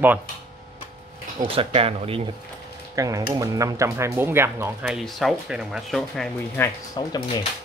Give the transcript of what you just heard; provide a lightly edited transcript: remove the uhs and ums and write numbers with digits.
Bon Osaka nội địa Nhật. Cân nặng của mình 524g, ngọn 2 ly 6, cây là mã số 22, 600 ngàn.